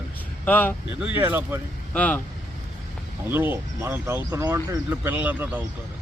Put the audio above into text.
ఎందుకు చేయాలి ఆ పని? అందులో మనం తాగుతున్నాం అంటే ఇంట్లో పిల్లలంతా తాగుతారు.